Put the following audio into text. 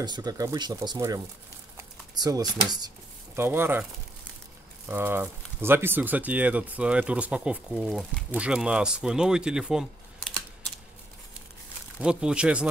Все как обычно, посмотрим целостность товара. Записываю, кстати, я эту распаковку уже на свой новый телефон. Вот получается.